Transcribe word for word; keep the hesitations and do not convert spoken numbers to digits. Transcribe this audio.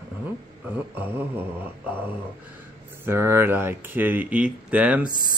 Oh, oh, oh, oh. Third Eye Kitty, eat them.